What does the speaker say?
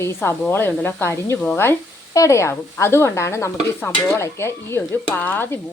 ഈ സബോളയുണ്ടല്ലോ കരിഞ്ഞു പോകാൻ ഇടയാകും. അതുകൊണ്ടാണ് നമുക്ക് ഈ സബോളയ്ക്ക് ഈ ഒരു പാതി.